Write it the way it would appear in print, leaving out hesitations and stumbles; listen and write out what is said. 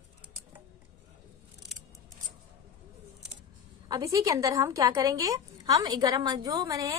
अब इसी के अंदर हम क्या करेंगे, हम गरम जो मैंने